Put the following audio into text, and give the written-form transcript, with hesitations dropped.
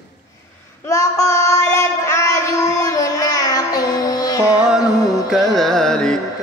وقالت عجوز عقيم. قالوا كذلك.